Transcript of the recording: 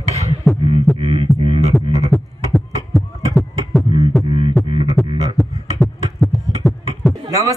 नमस्ते।